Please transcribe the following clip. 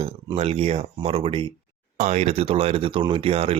നൽകിയ മറുപടി. 1996-ൽ.